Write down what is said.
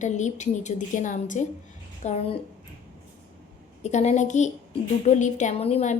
একটা লিফট নিচের দিকে নামছে, কারণ এখানে নাকি দুটো লিফট এমনই।